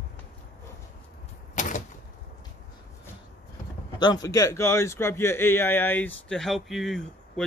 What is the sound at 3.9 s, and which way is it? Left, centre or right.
A man's voice, centre.